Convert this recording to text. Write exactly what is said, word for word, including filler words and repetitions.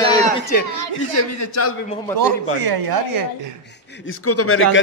पीछे पीछे पीछे चल भी मोहम्मद तेरी बारी है यार ये। इसको तो मैंने।